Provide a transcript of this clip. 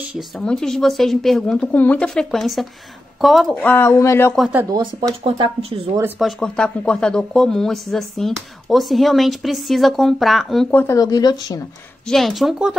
Postiça. Muitos de vocês me perguntam com muita frequência qual o melhor cortador, se pode cortar com tesoura, se pode cortar com cortador comum, esses assim, ou se realmente precisa comprar um cortador guilhotina. Gente, um cortador